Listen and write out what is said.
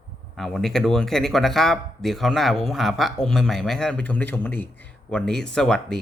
วันนี้ก็ดูกันแค่นี้ก่อนนะครับ เดี๋ยวคราวหน้าผมหาพระองค์ใหม่ๆมาให้ท่านผู้ชมได้ชมกันอีก วันนี้สวัสดี